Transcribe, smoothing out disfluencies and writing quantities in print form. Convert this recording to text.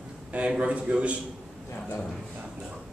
And gravity goes down. Down.